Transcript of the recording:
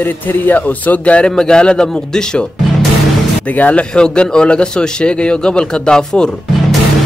Eritrea oo soo gaaray magaalada Muqdisho. Dagaalo xooggan oo laga soo sheegayo gobolka Daafuur.